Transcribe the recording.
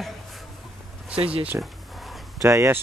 60. Czy jeszcze?